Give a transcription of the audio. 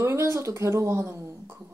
놀면서도 괴로워하는 그거.